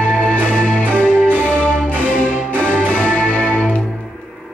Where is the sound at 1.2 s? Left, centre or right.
Left.